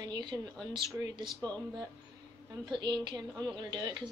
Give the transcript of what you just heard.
And you can unscrew this bottom bit and put the ink in. I'm not going to do it because